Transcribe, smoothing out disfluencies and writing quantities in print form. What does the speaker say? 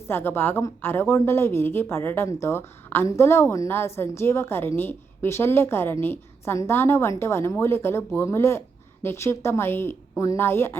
సగభాగం అరగుండలో విరిగి పడడంతో అందులో ఉన్న సంజీవకరణి, విశల్యకరణి, సంధాన వంటి వనమూలికలు భూమిలో నిక్షిప్తమై ఉన్నాయి.